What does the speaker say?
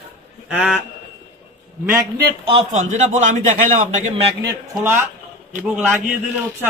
Magnet of on, যেটা বল আমি দেখাইলাম আপনাকে, ম্যাগনেট খোলা এবং লাগিয়ে দিলে হচ্ছে।